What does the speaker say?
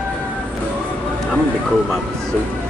I'm gonna be cool with my soup.